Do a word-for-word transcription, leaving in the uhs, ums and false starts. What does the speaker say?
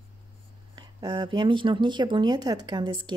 Äh, wer mich noch nicht abonniert hat, kann das gerne.